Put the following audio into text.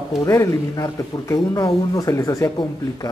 Poder eliminarte, porque uno a uno se les hacía complicado.